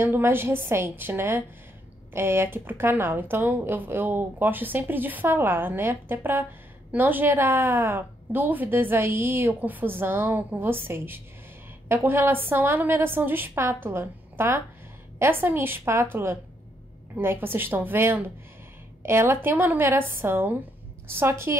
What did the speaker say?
Mais recente, né? Aqui pro canal. Então, eu gosto sempre de falar, né? Até pra não gerar dúvidas aí ou confusão com vocês. É com relação à numeração de espátula, tá? Essa minha espátula, né, que vocês estão vendo, ela tem uma numeração, só que